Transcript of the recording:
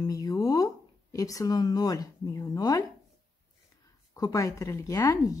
Mu epsilon 0 mu 0 ko'paytirilgan.